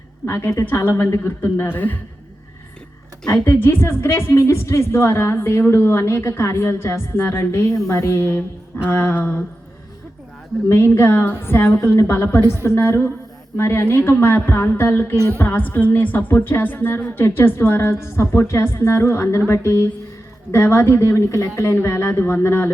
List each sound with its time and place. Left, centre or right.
0.3 s speech: left
3.4 s speech: left
10.9 s speech: left
15.1 s music: right
15.4 s speech: left